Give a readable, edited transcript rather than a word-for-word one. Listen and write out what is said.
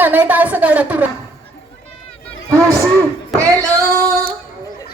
नाही तर असं काढा तुरा. मावशी. हॅलो.